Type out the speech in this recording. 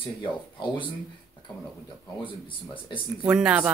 Ja hier auch Pausen. Da kann man auch unter Pause ein bisschen was essen. Wunderbar.